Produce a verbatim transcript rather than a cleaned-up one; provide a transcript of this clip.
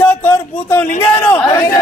కోరు భూతం లింగాను.